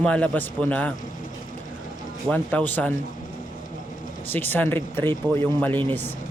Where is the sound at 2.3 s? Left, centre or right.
Centre.